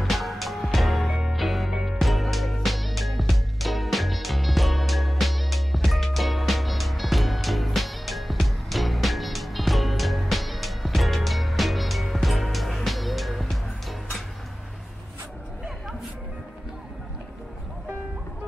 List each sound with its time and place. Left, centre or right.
0.0 s music: centre